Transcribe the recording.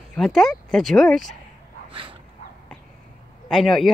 You want that? That's yours. I know you.